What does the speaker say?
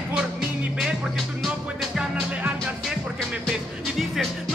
Por mi nivel, porque tú no puedes ganarle al Garcés, porque me ves y dices,